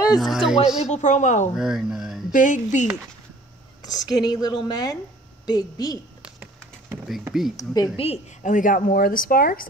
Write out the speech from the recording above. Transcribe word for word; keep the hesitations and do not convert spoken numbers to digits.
Nice. It's a white label promo. Very nice. Big Beat. Skinny little men, big beat. Big beat. Okay. Big beat. And we got more of the Sparks.